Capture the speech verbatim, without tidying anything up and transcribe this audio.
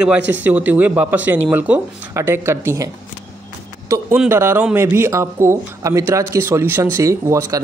क्रिवाइसिस से होते हुए वापस से एनिमल को अटैक करती हैं। तो उन दरारों में भी आपको अमित्राज के सॉल्यूशन से वॉश करना।